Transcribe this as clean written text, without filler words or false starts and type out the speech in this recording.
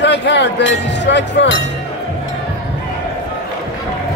Strike hard, baby. Strike first.